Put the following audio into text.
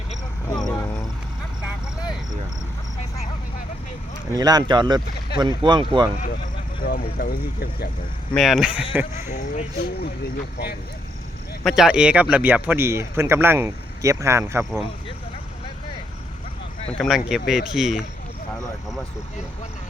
อ๋อ อันนี้ลานจอดรถเพิ่นกว้างกว้าง ก็หมูตั้งที่แคบๆเลย แม่น โอ้ปูนที่ยกของ มาจาเอกับระเบียบพอดี เพิ่นกำลังเก็บห่านครับผม เพิ่นกำลังเก็บเวที สาวหน่อยเขามาสุกอยู่